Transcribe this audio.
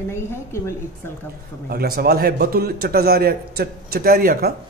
नहीं है, केवल 1 साल का समय। अगला सवाल है बतुल चटारिया का।